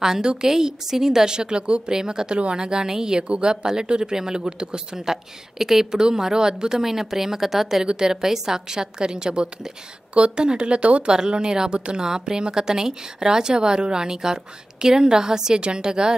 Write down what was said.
అందుకే సినీ దర్శకులకు ప్రేమ కథలు అనగానే ఎక్కువగా పల్లెటూరి ప్రేమలు గుర్తుకొస్తుంటాయి. ఇక ఇప్పుడు మరో అద్భుతమైన ప్రేమ కథ తెలుగు తెరపై సాక్షాత్కరించబోతుంది. కొత్త నటులతో త్వరలోనే రాబోతున్న ఆ ప్రేమ కథనే రాజావారు రాణిగారు. కిరణ్ రహస్య జంటగా.